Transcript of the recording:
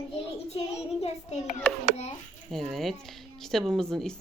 Öncelikle içeriğini göstereyim size. Evet. Kitabımızın ismi.